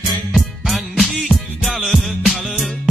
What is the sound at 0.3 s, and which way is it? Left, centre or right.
Music, centre.